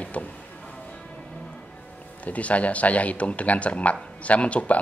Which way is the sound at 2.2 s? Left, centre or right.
Left.